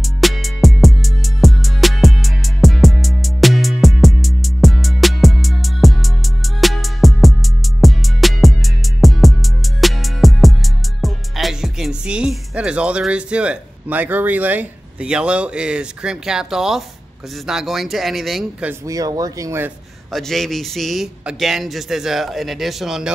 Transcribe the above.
As you can see, that is all there is to it. Microrelay. The yellow is crimp capped off because it's not going to anything because we are working with a JVC. Again, just as an additional note.